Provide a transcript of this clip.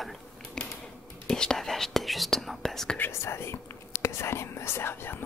Et je l'avais acheté justement parce que je savais que ça allait me servir.